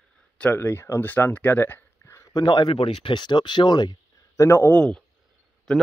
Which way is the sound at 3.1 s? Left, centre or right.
Left.